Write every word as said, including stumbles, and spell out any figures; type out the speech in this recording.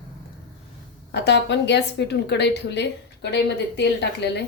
आता आपण गॅस पेटून कढई ठेवले, कढईमध्ये तेल टाकलेलं आहे.